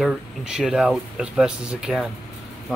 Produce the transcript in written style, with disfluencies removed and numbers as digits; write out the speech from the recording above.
Dirt and shit out as best as it can.